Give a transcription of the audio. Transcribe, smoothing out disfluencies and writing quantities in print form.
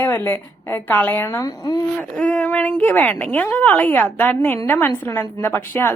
അല്ലേ, കളയണം, വേണമെങ്കിൽ വേണ്ടെങ്കിൽ അങ്ങ് കളയുക, അതായിരുന്നു എന്റെ മനസ്സിലുണ്ടായിരുന്ന ചിന്ത. പക്ഷേ.